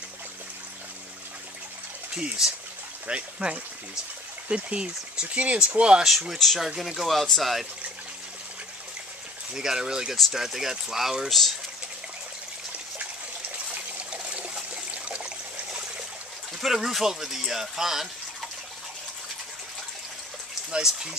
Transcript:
Peas, right? Right. Peas. Good peas. Zucchini and squash, which are going to go outside. They got a really good start. They got flowers. We put a roof over the pond. Nice,